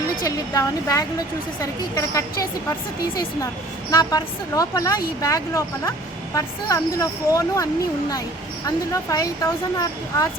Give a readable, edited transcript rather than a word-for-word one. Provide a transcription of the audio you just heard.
Bill చెల్లిద్దామని బ్యాగ్లో చూసేసరికి ఇక్కడ కట్ చేసి పర్సు తీసేసినారు. నా పర్సు లోపల, ఈ బ్యాగ్ లోపల పర్సు, అందులో ఫోను అన్నీ ఉన్నాయి. అందులో 5,000 are.